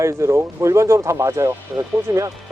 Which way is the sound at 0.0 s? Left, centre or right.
Right.